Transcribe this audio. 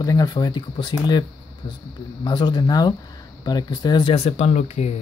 Orden alfabético posible, pues más ordenado, para que ustedes ya sepan lo que